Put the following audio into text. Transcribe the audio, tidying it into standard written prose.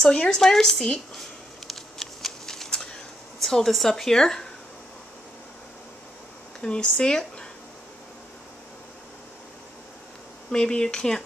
So here's my receipt. Let's hold this up here. Can you see it? Maybe you can't.